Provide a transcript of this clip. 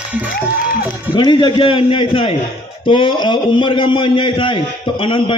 ઘણી જગ્યાએ અન્યાય થાય તો ઉમરગામમાં અન્યાય થાય તો અનંતભાઈ.